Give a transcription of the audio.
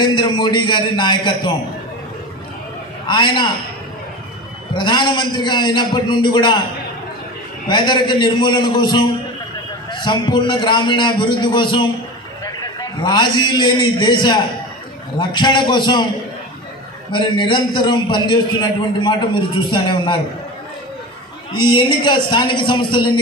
నరేంద్ర మోడీ గారి నాయకత్వం, ఆయన ప్రధానమంత్రిగా అయినప్పటి నుండి కూడా పేదరిక నిర్మూలన కోసం, సంపూర్ణ గ్రామీణాభివృద్ధి కోసం, రాజీ లేని దేశ రక్షణ కోసం మరి నిరంతరం పనిచేస్తున్నటువంటి మాట మీరు చూస్తూనే ఉన్నారు. ఈ ఎన్నిక స్థానిక సంస్థల ఎన్నిక.